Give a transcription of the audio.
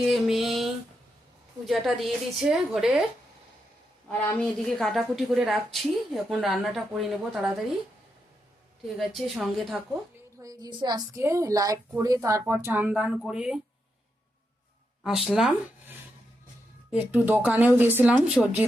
মেয়ে পূজাটা দিয়ে দিছে ঘরে, আর আমি এদিকে কাটাকুটি করে রাখছি। এখন রান্নাটা করে নেব তাড়াতাড়ি। ঠিক আছে, সঙ্গে থাকো। লেট হয়ে গিয়েছে আজকে, লাইভ করে তারপর চান দান করে আসলাম। একটু দোকানেও গেছিলাম সবজি।